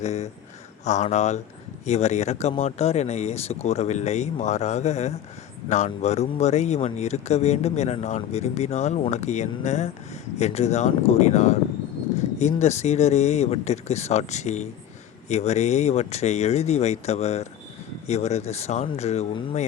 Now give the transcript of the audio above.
ஆனால் இவர் இறக்க மாட்டார் என இயேசு கூறவில்லை. மாறாக, நான் வரும் வரை இவன் இருக்க வேண்டும் என நான் விரும்பினால் உனக்கு என்ன என்றுதான் கூறினார். இந்த சீடரே இவற்றிற்கு சாட்சி. இவரே இவற்றை எழுதி வைத்தவர். இவரது சான்று உண்மை.